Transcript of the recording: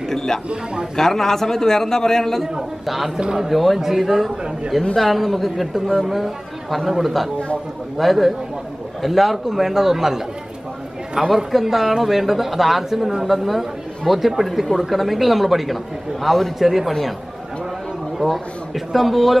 ഇല്ല. കാരണം ആ സമയത്ത് വേറെന്താ പറയാനുള്ളത്? RCMൽ ജോയിൻ ചെയ്ത് എന്താണ് നമുക്ക് കിട്ടുന്നതെന്ന് പറഞ്ഞു കൊടുത്താൽ, അതായത് എല്ലാവർക്കും വേണ്ടതൊന്നല്ല, അവർക്കെന്താണോ വേണ്ടത് അത് RCMിനുണ്ടെന്ന് ബോധ്യപ്പെടുത്തി കൊടുക്കണമെങ്കിൽ നമ്മൾ പഠിക്കണം. ആ ഒരു ചെറിയ പണിയാണ്. അപ്പോൾ ഇഷ്ടംപോലെ.